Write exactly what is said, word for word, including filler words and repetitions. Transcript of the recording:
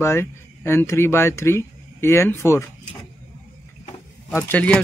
By N three by three A N four. अब चलिए।